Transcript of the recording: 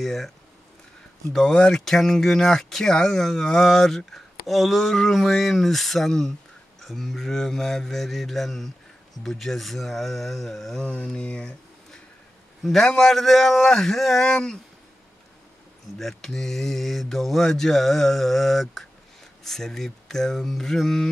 Doğarken günahkar olur mu insan? Ömrüme verilen bu ceza niye? Ne vardı Allah'ım, dertli doğacak, sevip de ömrüm.